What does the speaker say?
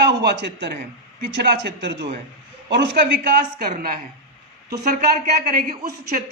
हुआ क्षेत्र है, पिछड़ा क्षेत्र जो है, और उसका विकास करना है, तो सरकार क्या करेगी, उस क्षेत्र।